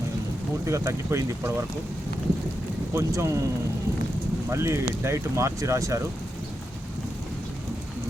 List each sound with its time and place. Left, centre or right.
0.6 s speech: right
2.9 s speech: right
4.4 s speech: right